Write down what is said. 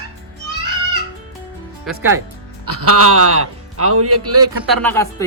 कस काय? हा, अहो एक लय खतरनाक असतंय.